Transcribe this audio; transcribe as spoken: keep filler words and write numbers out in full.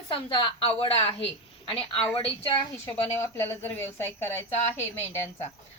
समजा आवड आहे आणि आवडीच्या हिशोबाने आपल्याला जर व्यवसाय करायचा आहे मेंढ्यांचा.